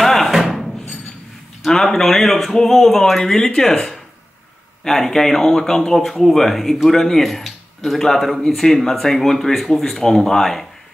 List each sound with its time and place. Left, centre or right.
0.0 s music: centre
1.6 s speech: centre